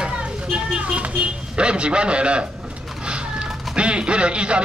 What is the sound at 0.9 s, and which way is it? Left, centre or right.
Speech, right.